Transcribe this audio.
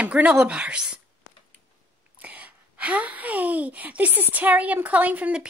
Granola bars. Hi, this is Terry. I'm calling from the